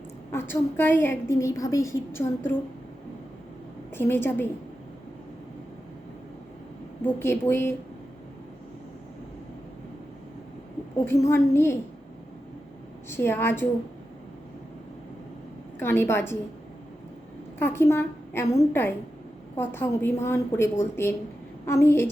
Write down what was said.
আচমকাই একদিন এইভাবেই হৃদযন্ত্র থেমে যাবে, বুকে বয়ে অভিমান নিয়ে সে আজও কানে বাজে। কাকিমা এমনটাই কথা অভিমান করে বলতেন, আমি।